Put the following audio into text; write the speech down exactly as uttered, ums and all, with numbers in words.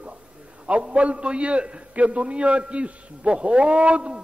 अव्वल तो ये कि दुनिया की बहुत।